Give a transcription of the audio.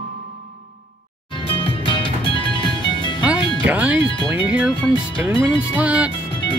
Hi guys, Blaine here from Spinnin' Winnin' Slots.